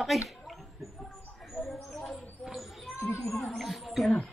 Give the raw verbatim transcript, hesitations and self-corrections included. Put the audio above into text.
Okay. Yan na.